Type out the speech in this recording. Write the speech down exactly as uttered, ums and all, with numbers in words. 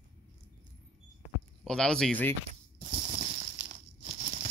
Well, that was easy.